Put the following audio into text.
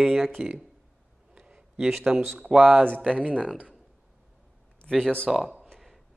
Aqui. E estamos quase terminando. Veja só.